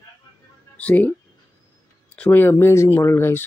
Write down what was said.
See, it's very amazing model, guys.